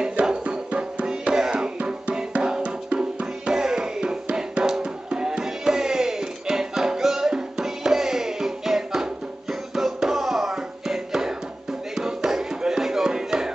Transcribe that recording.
And up. Plie and up. Plie and up. Plie and up. Good. Plie and up. Use those arms and down. Stay those seconds. Then they go down.